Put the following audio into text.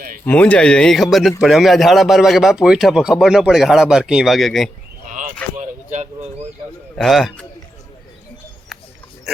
મૂંઝાઈ જાય એ ખબર નથી પડે. અમે આજ 12:30 વાગે બાપુ ઉઠ્યા, પણ ખબર ન પડે કે 12:30 કઈ વાગે કઈ. હા.